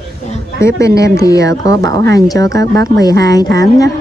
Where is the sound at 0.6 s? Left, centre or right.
Centre.